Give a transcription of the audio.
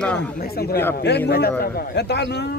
Ibiapina, galera. É dá não.